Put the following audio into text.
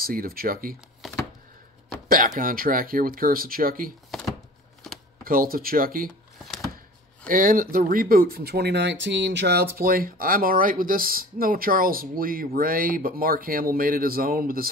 Seed of Chucky. Back on track here with Curse of Chucky. Cult of Chucky. And the reboot from 2019, Child's Play. I'm all right with this. No Charles Lee Ray, but Mark Hamill made it his own with his